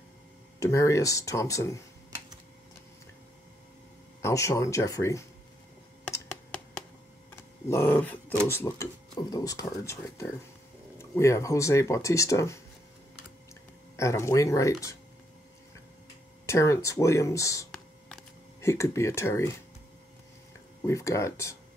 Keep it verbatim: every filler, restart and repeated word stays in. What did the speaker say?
Demarius Thompson, Alshon Jeffery. Love those look of those cards right there. We have Jose Bautista, Adam Wainwright, Terrence Williams. He could be a Terry. We've got